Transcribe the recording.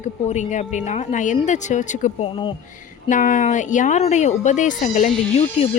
போகிறீங்க அப்படின்னா, நான் எந்த சர்ச்சுக்கு போகணும், நான் யாருடைய உபதேசங்களை இந்த யூடியூப்பில்.